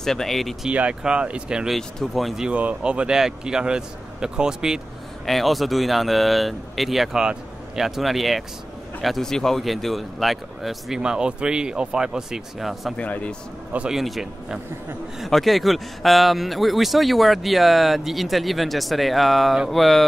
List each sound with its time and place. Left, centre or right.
0.0 s speech: centre
0.7 s speech: centre
1.7 s speech: centre
2.5 s speech: right
5.2 s speech: centre
11.0 s speech: centre
12.9 s speech: left
13.8 s speech: centre